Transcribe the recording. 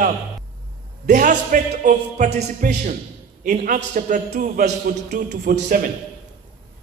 Love. The aspect of participation in Acts chapter 2 verse 42 to 47.